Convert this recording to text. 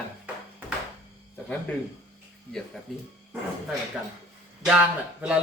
จากนั้นดึงเหยียดแบบนี้ได้เหมือนกัน ยางเนี่ยเวลา